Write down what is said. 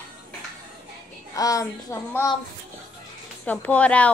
So Mom gonna pour it out.